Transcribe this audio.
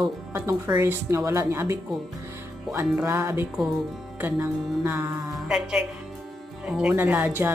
Katong first nga wala niya, abi ko kuan ra, abi ko kanang na Check. Oo, naladya.